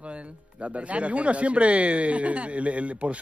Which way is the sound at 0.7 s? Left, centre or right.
Right.